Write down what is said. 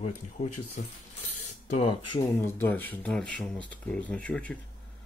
Не хочется. Так, что у нас дальше? Дальше у нас такой значочек.